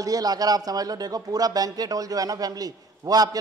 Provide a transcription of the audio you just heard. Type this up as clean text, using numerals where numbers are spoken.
दिए लाकर आप समझ लो। देखो पूरा बैंकेट हॉल जो है ना फैमिली, वो आपके।